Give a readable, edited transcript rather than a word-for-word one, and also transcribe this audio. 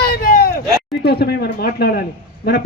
కోసమే మనం మాట్లాడాలి. మన.